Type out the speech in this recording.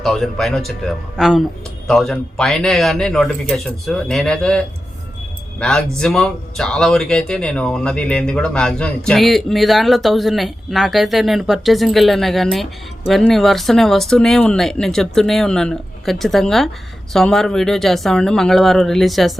1000 పైన వచ్చింటుందమ్మా. అవును. 1000 పైనే కానీ నోటిఫికేషన్స్. నేనైతే మ్యాక్సిమం చాలా వరకు అయితే నేను ఉన్నది లేనిది కూడా మ్యాక్సిమం ఇచ్చాను. మీ దాంట్లో 1000. నాకైతే నేను పర్చేసింగ్కి వెళ్ళానే కానీ ఇవన్నీ వరుసనే వస్తూనే ఉన్నాయి. నేను చెప్తూనే ఉన్నాను. ఖచ్చితంగా సోమవారం వీడియో చేస్తామండి, మంగళవారం రిలీజ్ చేస్తాం.